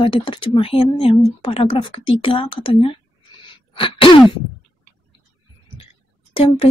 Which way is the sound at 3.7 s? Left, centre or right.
Centre.